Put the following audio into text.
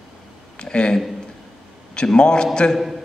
C'è morte.